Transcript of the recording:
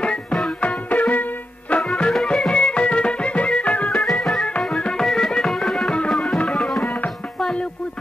పలుకు.